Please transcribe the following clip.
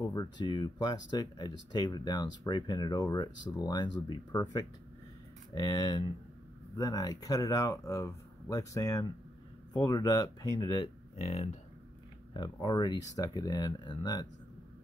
Over to plastic, I just taped it down, spray painted over it so the lines would be perfect. And then I cut it out of Lexan, folded it up, painted it, and have already stuck it in, and that